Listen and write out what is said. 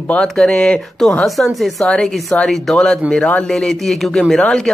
बात करें तो हसन से सारे की सारी दौलत मिराल ले लेती है, क्योंकि मिराल के।